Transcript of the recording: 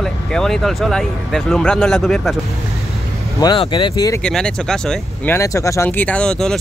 Qué bonito el sol ahí, deslumbrando en la cubierta. Bueno, qué decir que me han hecho caso, ¿eh? Me han hecho caso, han quitado todos los